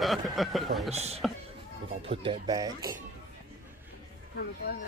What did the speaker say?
Purse. We're gonna put that back.